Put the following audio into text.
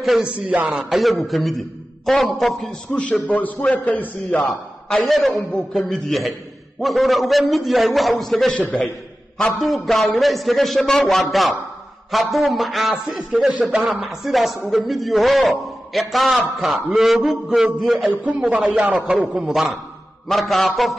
Ekaysiiyaana ayaguu ka mid yahay. Qoom qofkii isku shabaho isku ekaysiiyaa ayaga unbuu ka mid yahay, wuxuuna uga mid yahay waxa uu iskaga shabbahay. Hadduu gaalnimo iskaga shabaho waa gaal, hadduu macaasi iskaga shabbahana macsidaas uga mid yahoo ciqaabka loogu goodiyey ay ku mudanayaanoo kaluu ku mudanaa. Markaa qof.